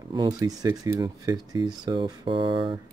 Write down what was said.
Mostly 60s and 50s so far.